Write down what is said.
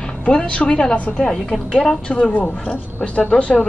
Pueden subir a la azotea. You can get up to the roof. ¿Eh? Cuesta 2 euros.